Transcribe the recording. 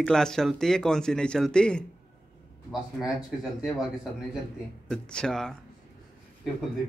Class चलती है, कौन सी नहीं चलती? बस मैथ्स की चलती है, बाकी सब नहीं चलती। अच्छा। क्यों?